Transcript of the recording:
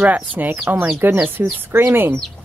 Rat snake. Oh my goodness, who's screaming?